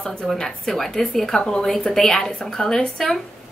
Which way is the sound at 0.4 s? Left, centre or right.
Centre.